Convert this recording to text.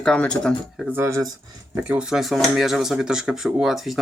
Czy tam, jak zależy, jakie ustrojstwo mamy, ja żeby sobie troszkę ułatwić.